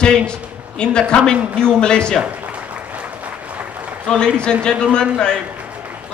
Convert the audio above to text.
Change in the coming new Malaysia. So, ladies and gentlemen, I